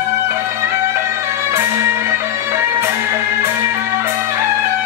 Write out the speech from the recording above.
(no speech)